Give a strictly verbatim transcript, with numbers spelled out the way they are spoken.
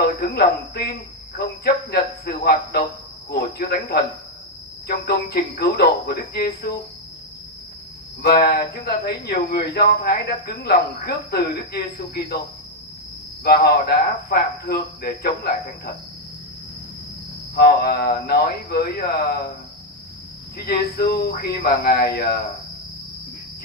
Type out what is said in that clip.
Cứng lòng tin, không chấp nhận sự hoạt động của Chúa Thánh Thần trong công trình cứu độ của Đức Giêsu. Và chúng ta thấy nhiều người Do Thái đã cứng lòng khước từ Đức Giêsu Kitô và họ đã phạm thượng để chống lại Thánh Thần. Họ nói với uh, Chúa Giêsu khi mà Ngài uh,